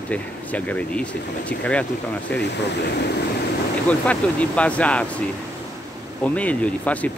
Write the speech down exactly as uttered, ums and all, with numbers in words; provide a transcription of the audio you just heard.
Ci aggredisce, insomma, ci crea tutta una serie di problemi. Ecco, il fatto di basarsi, o meglio di farsi